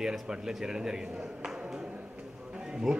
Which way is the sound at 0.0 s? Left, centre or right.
Centre.